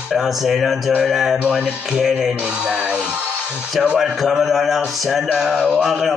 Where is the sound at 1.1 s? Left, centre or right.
Centre.